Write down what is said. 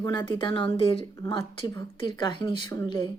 গুণাতীতানন্দের মাতৃভক্তির কাহিনী শুনলে।